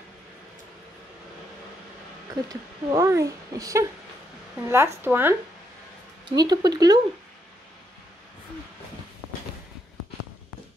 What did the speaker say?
Good boy. Așa. And last one. You need to put glue.